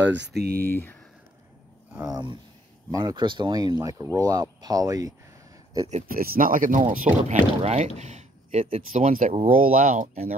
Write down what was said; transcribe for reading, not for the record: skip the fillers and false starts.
Was the monocrystalline, like a rollout poly. It's not like a normal solar panel, right? It's the ones that roll out and they're